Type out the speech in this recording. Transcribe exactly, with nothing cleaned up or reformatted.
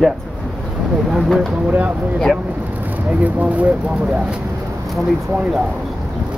Yeah. Okay, one with, one without. Yeah. Yep. They get one with, one without. It's gonna be twenty dollars.